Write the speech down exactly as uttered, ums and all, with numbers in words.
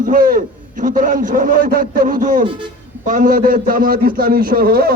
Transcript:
বুঝবে। সুতরাং সময় থাকতে বুঝুন, বাংলাদেশ জামায়াতে ইসলামী সহ।